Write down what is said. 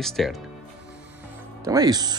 Externa. Então é isso.